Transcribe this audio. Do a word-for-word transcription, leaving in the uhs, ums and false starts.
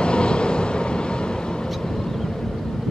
(no speech)